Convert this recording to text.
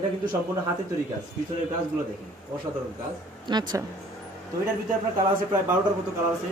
এটা কিন্তু সম্পূর্ণ হাতে তৈরি কাজ, পিছনের কাজগুলো দেখেন অসাধারণ কাজ। আচ্ছা, তো এটার ভিতরে আপনার কালার আছে প্রায় 12টার মতো কালার আছে।